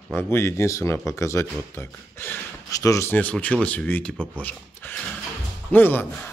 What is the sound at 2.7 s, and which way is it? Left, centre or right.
Speech, left.